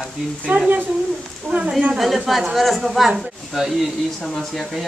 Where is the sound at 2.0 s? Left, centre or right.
Centre.